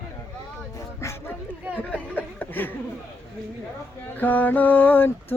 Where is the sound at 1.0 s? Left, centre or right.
Left.